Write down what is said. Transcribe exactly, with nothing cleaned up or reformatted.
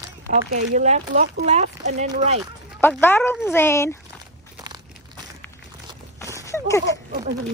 Okay, you left, look left, and then right. Pagtarong, Zane. Oh, oh, oh.